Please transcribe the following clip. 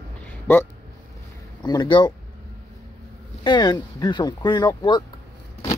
But I'm gonna go and do some cleanup work.